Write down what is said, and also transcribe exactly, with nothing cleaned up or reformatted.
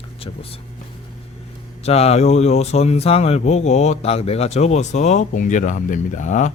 접어서. 자, 요, 요 선상을 보고 딱 내가 접어서 봉제를 하면 됩니다.